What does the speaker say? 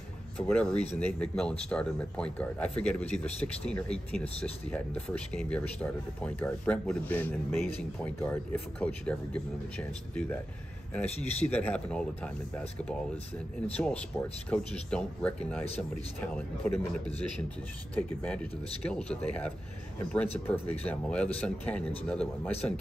For whatever reason, Nate McMillan started him at point guard. I forget, it was either 16 or 18 assists he had in the first game he ever started at point guard. Brent would have been an amazing point guard if a coach had ever given him a chance to do that. And I see you see that happen all the time in basketball, and it's all sports. Coaches don't recognize somebody's talent and put them in a position to just take advantage of the skills that they have. And Brent's a perfect example. My other son, Canyon's another one. My son